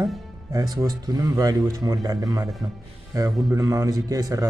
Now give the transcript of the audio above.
ሶስቱንም value ዎች ሞላልን ማለት ነው። ሁሉንም አሁን እዚህ ጋር የሰራ።